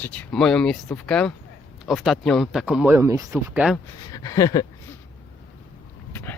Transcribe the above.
Moją miejscówkę. Ostatnią taką moją miejscówkę.